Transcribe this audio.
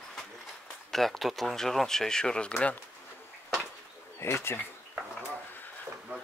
Так, тот лонжерон, сейчас еще раз гляну. Этим.